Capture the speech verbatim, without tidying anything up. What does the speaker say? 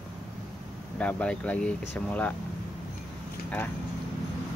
Udah balik lagi ke semula ya.